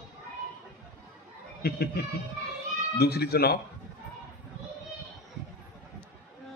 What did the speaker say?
दूसरी सुनाओ।